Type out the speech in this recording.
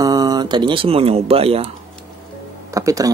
Tadinya sih mau nyoba ya, tapi ternyata.